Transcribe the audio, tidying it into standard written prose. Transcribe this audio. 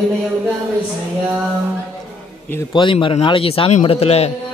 இது போதி மரம். நாளைக்கு சாமி மடத்தில்.